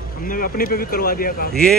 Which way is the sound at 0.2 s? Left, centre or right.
Left.